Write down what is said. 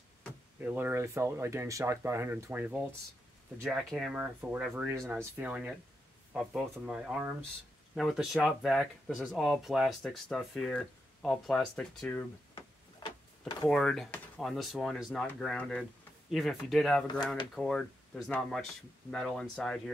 It literally felt like getting shocked by 120 volts. The jackhammer, for whatever reason, I was feeling it off both of my arms. Now with the ShopVac, this is all plastic stuff here, all plastic tube. The cord on this one is not grounded. Even if you did have a grounded cord, there's not much metal inside here.